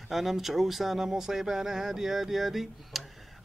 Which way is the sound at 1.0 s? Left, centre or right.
Centre.